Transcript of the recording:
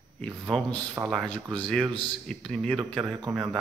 E vamos falar de cruzeiros e primeiro eu quero recomendar